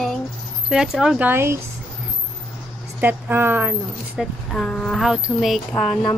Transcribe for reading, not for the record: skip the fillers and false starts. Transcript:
So that's all, guys. Is that how to make